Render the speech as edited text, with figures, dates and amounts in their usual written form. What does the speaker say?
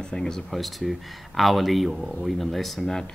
Thing as opposed to hourly or even less than that.